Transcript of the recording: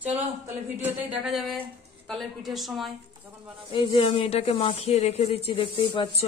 চলো তাহলে ভিডিওতেই দেখা যাবে তালের পিঠের সময় যখন বানাবো। এই যে আমি এটাকে মাখিয়ে রেখে দিচ্ছি, দেখতেই পাচ্ছ।